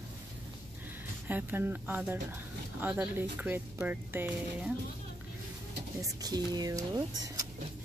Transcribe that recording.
Have an utterly great birthday. It's cute.